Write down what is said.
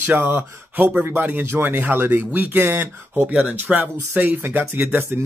Y'all. Hope everybody enjoying their holiday weekend. Hope y'all done traveled safe and got to your destination.